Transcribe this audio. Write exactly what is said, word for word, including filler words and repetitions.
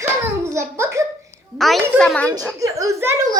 Kanalımıza bakıp bu Aynı zamanda- videoyu çünkü özel olarak.